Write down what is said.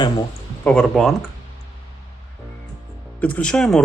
Павербанк. Підключаємо.